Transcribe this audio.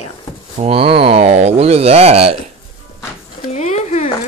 Wow, look at that. Yeah.